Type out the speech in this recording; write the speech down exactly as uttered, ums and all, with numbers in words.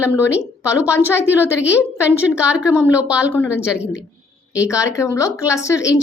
మండలంలోని పలు పంచాయతీలో తిరిగి పెన్షన్ కార్యక్రమంలో పాల్గొనడం జరిగింది. ఈ కార్యక్రమంలో క్లస్టర్.